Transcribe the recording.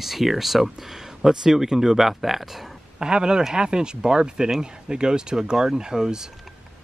Here. So let's see what we can do about that. I have another 1/2 inch barb fitting that goes to a garden hose.